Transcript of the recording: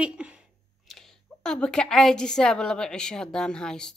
Aba ka caajisaaba 2 cisho haddaan haysto.